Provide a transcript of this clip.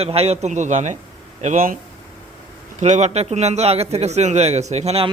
ভাই অত্যন্ত জানে। এবং ফ্লেভারটা একটু নেন তো, আগের থেকে চেঞ্জ হয়ে গেছে। এখানে।